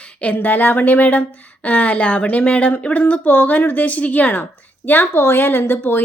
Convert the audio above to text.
എന്താ ലാവണ്യ മേഡം? ലാവണ്യ മേഡം ഇവിടെ നിന്ന് പോകാൻ ഉദ്ദേശിച്ചിരിക്കുകയാണോ? ഞാൻ പോയാൽ എന്ത്, പോയി.